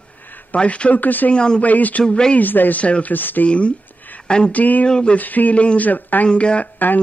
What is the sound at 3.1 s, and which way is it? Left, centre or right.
Speech, left.